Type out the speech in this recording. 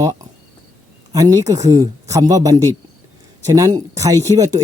อันนี้ก็คือคำว่าบัณฑิต ฉะนั้นใครคิดว่าตัว